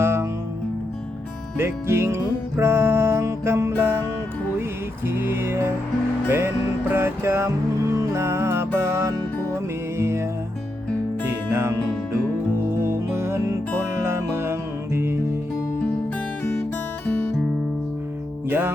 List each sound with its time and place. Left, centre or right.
0.0 s music: right
1.5 s music: right
5.0 s music: right
12.6 s music: right
16.4 s guitar: left
18.4 s music: right